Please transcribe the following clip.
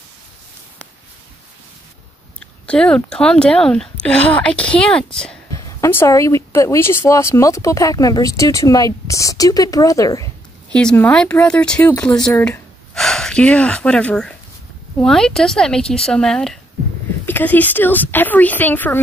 Dude, calm down. Ugh, I can't. I'm sorry, but we just lost multiple pack members due to my stupid brother. He's my brother too, Blizzard. Yeah, whatever. Why does that make you so mad? Because he steals everything from